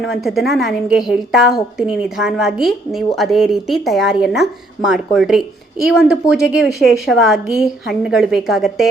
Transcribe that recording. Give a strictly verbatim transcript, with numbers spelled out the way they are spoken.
ಅನ್ನುವಂಥದ್ದನ್ನು ನಾನು ನಿಮಗೆ ಹೇಳ್ತಾ ಹೋಗ್ತೀನಿ ನಿಧಾನವಾಗಿ. ನೀವು ಅದೇ ರೀತಿ ತಯಾರಿಯನ್ನು ಮಾಡಿಕೊಳ್ಳ್ರಿ. ಈ ಒಂದು ಪೂಜೆಗೆ ವಿಶೇಷವಾಗಿ ಹಣ್ಣುಗಳು ಬೇಕಾಗತ್ತೆ.